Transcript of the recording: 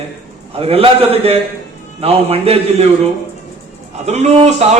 ಅದರೆಲ್ಲ ಜೊತೆಗೆ ನಾವು ಮಂಡ್ಯ ಜಿಲ್ಲೆಯವರು, ಅದರಲ್ಲೂ.